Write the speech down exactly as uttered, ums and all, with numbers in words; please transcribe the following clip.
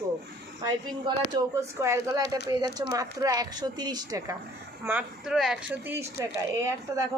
Piping গলা, চৌকো square গলা, এটা পেয়ে যাচ্ছ মাত্র একশো তিরিশ টাকা, মাত্র একশো তিরিশ টাকা। এই একটা দেখো।